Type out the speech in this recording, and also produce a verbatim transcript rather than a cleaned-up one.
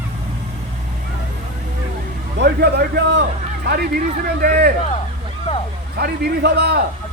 넓혀, 넓혀. 자리 미리 쓰면 돼. 자리 미리 서봐.